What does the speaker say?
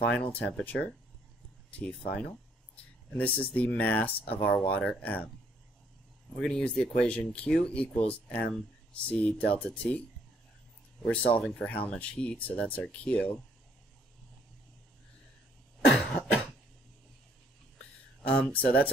Final temperature, T final, and this is the mass of our water, M. We're going to use the equation Q equals mc delta T. We're solving for how much heat, so that's our Q. So that's